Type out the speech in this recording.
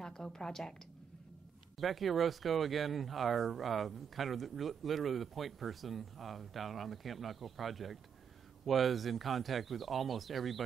Naco project. Becky Orozco, again, our kind of literally the point person down on the Camp Naco project, was in contact with almost everybody.